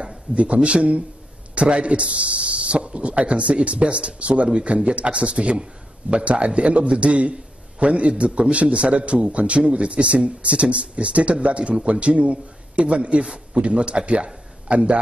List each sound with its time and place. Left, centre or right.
0.3 s a man's voice: right
13.2 s a man's voice: right
13.6 s speech: right